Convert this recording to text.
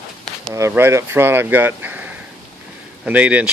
Right up front I've got an 8-inch